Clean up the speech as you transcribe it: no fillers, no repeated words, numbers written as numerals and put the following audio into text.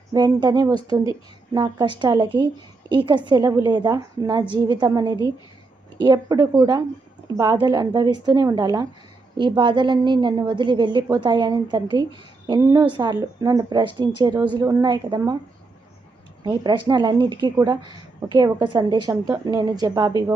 వెంటనే వస్తుంది. నా కష్టాలకి ఇక సెలవు లేదా? నా జీవితం అనేది ఎప్పుడు కూడా బాధలు అనుభవిస్తూనే ఉండాలా? ఈ బాధలన్నీ నన్ను వదిలి వెళ్ళిపోతాయని తండ్రి ఎన్నోసార్లు నన్ను ప్రశ్నించే రోజులు ఉన్నాయి కదమ్మా. ఈ ప్రశ్నలన్నిటికీ కూడా ఒకే ఒక సందేశంతో నేను జవాబు.